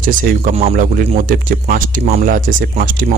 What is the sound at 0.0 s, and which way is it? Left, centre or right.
Speech, right.